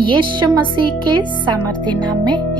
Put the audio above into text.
यीशु मसीह के सामर्थ्य नाम में।